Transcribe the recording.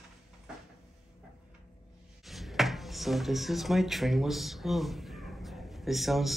So this is my train whistle. It sounds